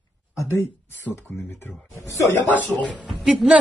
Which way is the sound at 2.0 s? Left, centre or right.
Left.